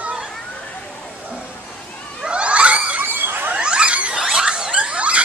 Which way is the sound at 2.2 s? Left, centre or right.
Right.